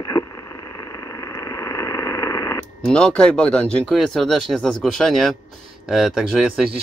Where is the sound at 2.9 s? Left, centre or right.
Centre.